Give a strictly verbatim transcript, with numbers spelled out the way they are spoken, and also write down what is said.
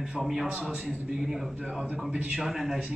For me also since the beginning of the of the competition, and I think.